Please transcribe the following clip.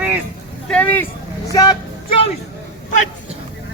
23, 7, 24, 25.